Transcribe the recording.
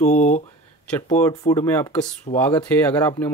तो चटपट फूड में आपका स्वागत है। अगर आपने।